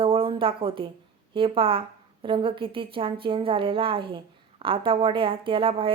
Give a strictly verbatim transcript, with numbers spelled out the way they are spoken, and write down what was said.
जवळून दाखवते. हे पहा, रंग किती छान चेंज झालेला आहे. आता वड्या तेलाबाहेर.